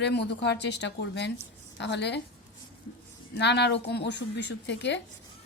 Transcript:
মধু খাওয়ার চেষ্টা করবেন, তাহলে নানা রকম অসুখ বিসুখ থেকে।